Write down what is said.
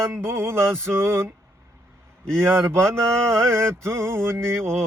Bulasın. Yar bana etuni.